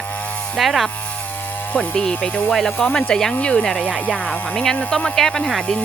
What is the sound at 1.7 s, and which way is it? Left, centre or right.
Speech, centre.